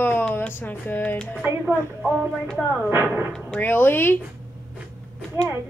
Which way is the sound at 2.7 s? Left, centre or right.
Right.